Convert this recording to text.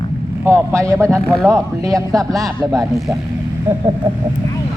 ออกไปยังไม่ทันพอรอบเลียงซับลาบเลยบาดนี้จ้ะ